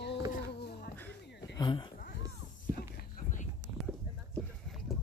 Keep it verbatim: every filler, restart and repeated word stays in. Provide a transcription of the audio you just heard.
Huh?